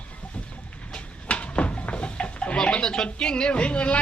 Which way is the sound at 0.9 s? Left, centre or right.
Left.